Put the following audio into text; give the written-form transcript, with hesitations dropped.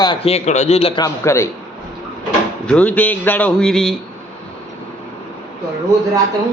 આ કેકડો જો એટલે કામ કરે. જોયું તે એક દાડો હુઈરી. તો રોજ રાતે હું.